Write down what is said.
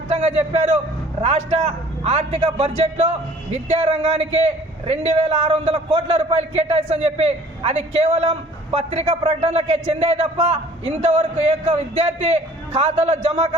స్పష్టంగా చెప్పారు, రాష్ట్ర ఆర్థిక బడ్జెట్లో విద్యారంగానికి 2600 కోట్ల రూపాయలు కేటాయిస్తామని చెప్పి, అది కేవలం పత్రికా ప్రకటనలకే చెందాయి తప్ప ఇంతవరకు ఏ ఒక్క విద్యార్థి ఖాతాలో జమ.